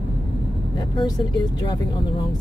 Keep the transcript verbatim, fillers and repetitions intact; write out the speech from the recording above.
That person is driving on the wrong